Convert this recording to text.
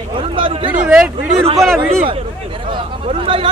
VD wait, VD रुको ना, VD. Varun भाई।